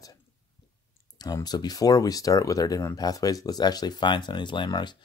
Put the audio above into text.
So before we start with our different pathways, let's actually find some of these landmarks.